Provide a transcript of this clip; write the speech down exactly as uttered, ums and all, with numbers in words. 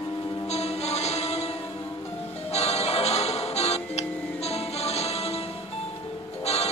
(no speech)